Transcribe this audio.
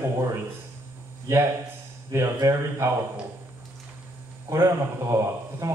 Words, yet they are very powerful. これらの言葉はとても